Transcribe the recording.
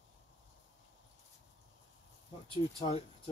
Not too tight.